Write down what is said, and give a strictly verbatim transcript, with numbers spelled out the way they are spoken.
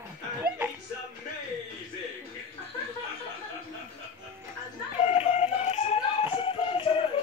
And it's amazing! And now we've got lots and lots of corn.